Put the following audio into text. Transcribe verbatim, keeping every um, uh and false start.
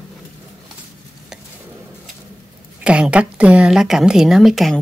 Càng cắt lá cẩm thì nó mới càng.